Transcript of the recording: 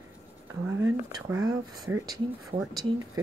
11, 12, 13, 14, 15.